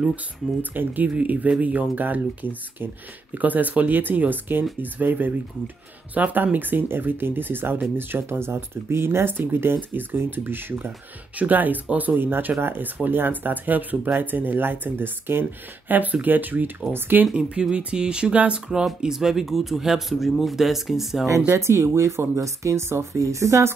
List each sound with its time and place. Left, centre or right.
0.1 s speech: right
3.3 s speech: right
9.4 s speech: right
11.3 s speech: right
15.9 s speech: right
17.3 s speech: centre
18.9 s speech: centre
21.5 s speech: right